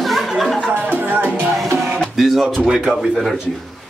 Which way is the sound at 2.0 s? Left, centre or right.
Centre.